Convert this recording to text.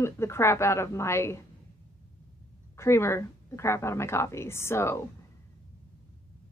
The crap out of my creamer, the crap out of my coffee. So.